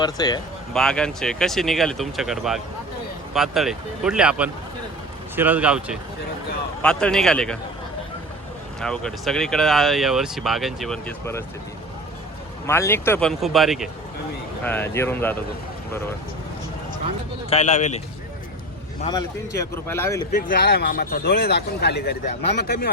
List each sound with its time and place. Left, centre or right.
0.0 s a man's voice: centre
0.7 s speech: centre
8.8 s speech: centre
12.6 s a man's voice: centre
17.5 s speech: left
19.0 s a man's voice: centre
20.3 s speech: left